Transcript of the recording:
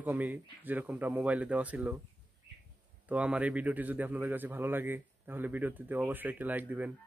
যেরকমটা মোবাইলে দেওয়া ছিল। তো আমার এই ভিডিওটি যদি আপনাদের কাছে ভালো লাগে তাহলে ভিডিওটিতে অবশ্যই একটি লাইক দিবেন।